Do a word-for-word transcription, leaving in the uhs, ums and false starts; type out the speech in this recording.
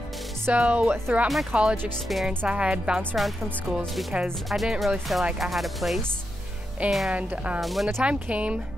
So throughout my college experience, I had bounced around from schools because I didn't really feel like I had a place. And um, when the time came